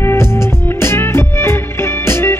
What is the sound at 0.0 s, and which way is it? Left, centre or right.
Music, left.